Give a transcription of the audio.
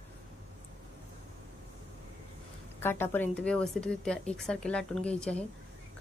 काटापर्यंत व्यवस्थितरित्या एकसारखे लाटून घ्यायचे आहे.